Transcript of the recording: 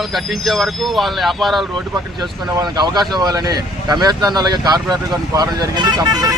కట్టించే వరకు వాళ్ళ వ్యాపారాలు రోడ్డు పక్కన చేసుకునే వాళ్ళకి అవకాశం ఇవ్వాలని కమిషనర్ అలాగే కార్పొరేటర్ గారిని కోరడం జరిగింది. కంపల్సరీగా.